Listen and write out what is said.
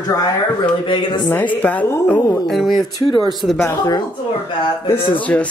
Dryer, really big in the city. Nice bath. Oh, and we have two doors to the bathroom. Double door bathroom. This is just.